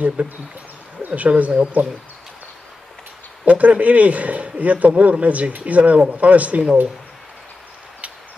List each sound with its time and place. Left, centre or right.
0.2 s speech: right
3.4 s speech: right